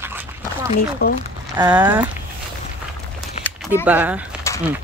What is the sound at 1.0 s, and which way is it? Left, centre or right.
Speech, left.